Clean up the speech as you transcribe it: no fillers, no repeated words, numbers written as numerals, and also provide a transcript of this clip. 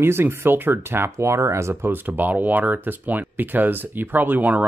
I'm using filtered tap water as opposed to bottled water at this point because you probably want to run